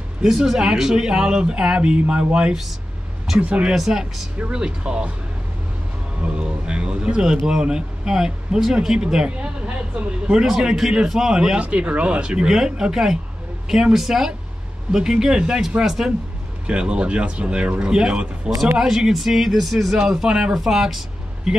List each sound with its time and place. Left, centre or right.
0.2 s speech: centre
3.7 s speech: centre
4.5 s speech: centre
6.2 s speech: right
9.7 s speech: right
10.3 s speech: centre
11.6 s speech: right; by 16.1 s centre
16.6 s speech: centre
18.8 s speech: centre